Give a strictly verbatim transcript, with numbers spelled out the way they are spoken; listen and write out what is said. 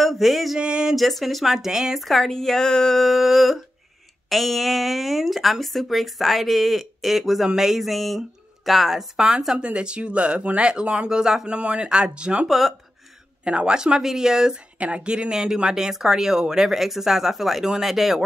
Vision, just finished my dance cardio and I'm super excited. It was amazing. Guys, find something that you love. When that alarm goes off in the morning, I jump up and I watch my videos and I get in there and do my dance cardio or whatever exercise I feel like doing that day or